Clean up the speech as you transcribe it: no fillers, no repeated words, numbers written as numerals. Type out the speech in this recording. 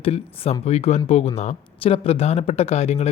സംഭവിക്കുവാൻ പോകുന്ന ചില പ്രധാനപ്പെട്ട കാര്യങ്ങളെ.